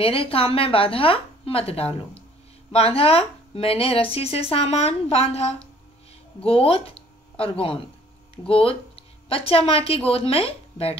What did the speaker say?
मेरे काम में बाधा मत डालो। बांधा, मैंने रस्सी से सामान बांधा। गोद और गोंद। गोद, बच्चा माँ की गोद में बैठा।